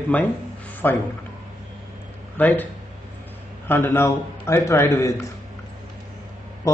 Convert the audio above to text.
My 5 volt, right? And now I tried with.